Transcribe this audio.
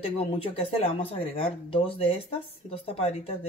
Tengo mucho que hacer, le vamos a agregar dos de estas, dos tapaditas de